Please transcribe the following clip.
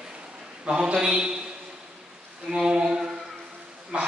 本当にもう、